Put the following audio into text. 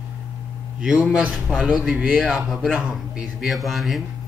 You must follow the way of Abraham, peace be upon him.